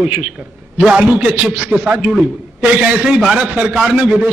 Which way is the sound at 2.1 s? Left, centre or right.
Centre.